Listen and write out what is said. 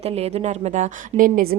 లేదు నర్మదా, నేను నిజమే.